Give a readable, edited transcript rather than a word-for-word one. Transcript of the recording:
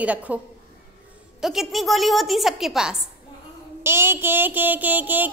रखो। तो कितनी गोली होती सबके पास? एक एक एक एक एक।